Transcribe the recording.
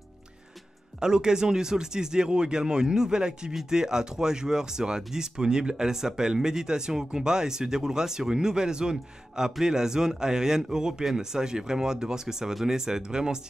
À l'occasion du solstice des héros, également une nouvelle activité à 3 joueurs sera disponible. Elle s'appelle Méditation au combat et se déroulera sur une nouvelle zone appelée la zone aérienne européenne. Ça, j'ai vraiment hâte de voir ce que ça va donner, ça va être vraiment stylé.